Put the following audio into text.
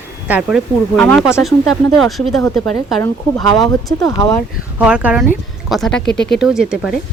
তারপরে পুর ভরে। আমার কথা শুনতে আপনাদের অসুবিধা হতে পারে, কারণ খুব হাওয়া হচ্ছে, তো হাওয়ার হওয়ার কারণে কথাটা কেটে কেটেও যেতে পারে।